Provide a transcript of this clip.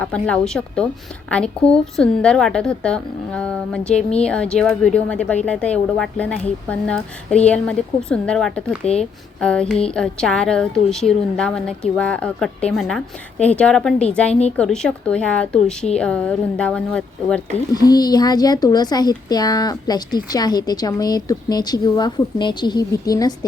आपण लावू शकतो आणि खूप सुंदर वाटत होतं. म्हणजे मी जेव्हा व्हिडिओमध्ये बघितलं तर एवढं वाटलं नाही, पण रिअलमध्ये खूप सुंदर वाटत होते. ही चार तुळशी वृंदावन किंवा कट्टे म्हणा, तर ह्याच्यावर आपण डिझाईनही करू शकतो ह्या तुळशी वृंदावनवरती. ह्या ज्या तुळस आहेत त्या प्लॅस्टिकच्या आहेत, त्याच्यामुळे तुटण्याची किंवा फुटण्याची ही भीती नसते.